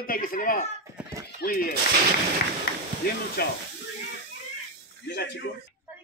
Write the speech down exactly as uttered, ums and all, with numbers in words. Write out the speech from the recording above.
Que se le va. Muy bien. Bien luchado. Llega, chicos.